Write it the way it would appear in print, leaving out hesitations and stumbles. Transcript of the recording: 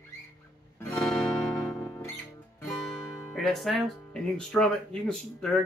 Hear that sounds? And you can strum it. You can, there it